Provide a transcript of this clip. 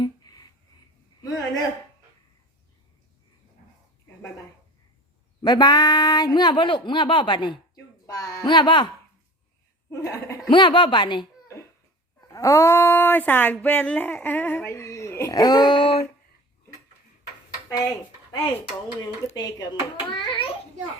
เมื่อเนอะ บายบาย บายบาย เมื่อบ่ลูก เมื่อบ่บัดนี้ จุ๊บบาย เมื่อบ่ เมื่อบ่บัดนี้ โอ้ย สร้างเป็นแล้ว บาย โอ้ย แป้งป๋องหนึ่งก็เตะเกือบหมด